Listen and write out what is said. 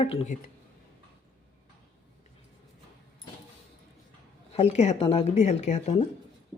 लाटून घेते. हलक्या हातानं, अगदी हलक्या हातानं.